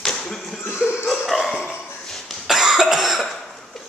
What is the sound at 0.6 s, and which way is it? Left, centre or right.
Laughter, left.